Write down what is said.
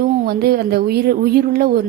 வந்து அந்த உயிருள்ள ஒரு.